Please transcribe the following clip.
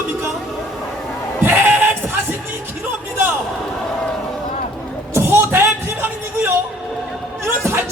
142kg입니다. 초대 비만인이고요. 이런 살.